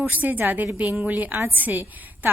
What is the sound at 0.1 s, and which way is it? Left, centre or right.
A woman's voice, right.